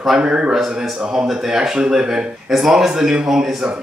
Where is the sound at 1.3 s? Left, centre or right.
Centre.